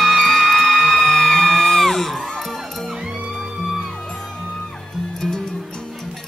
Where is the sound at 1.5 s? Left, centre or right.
Centre.